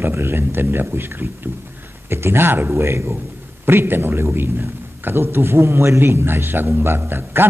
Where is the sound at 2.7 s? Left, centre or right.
Right.